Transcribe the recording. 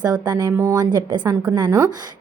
అవుతానేమో అని చెప్పేసి అనుకున్నాను.